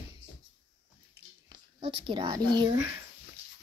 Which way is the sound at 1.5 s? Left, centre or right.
Right.